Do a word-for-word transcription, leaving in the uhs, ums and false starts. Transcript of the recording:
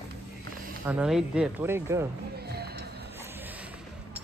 I know they dipped. Where'd they go?